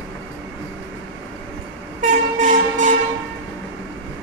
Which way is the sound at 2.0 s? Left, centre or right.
Right.